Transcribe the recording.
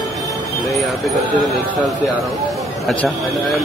मैं यहाँ पे कम से कम एक साल से आ रहा हूँ। अच्छा। And I am